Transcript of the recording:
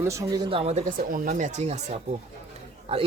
এগুলোর সঙ্গে কিন্তু আমাদের কাছে ওড়না ম্যাচিং আছে আপু। আর।